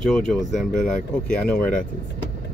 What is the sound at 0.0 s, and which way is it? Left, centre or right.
Speech, centre.